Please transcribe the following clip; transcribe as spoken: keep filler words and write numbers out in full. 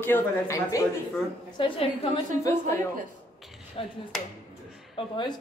Hvorfor er det altid mig, der din fø? Så jeg kan komme til en fødselsdag i år. Nej, til næste år. Og på højskole.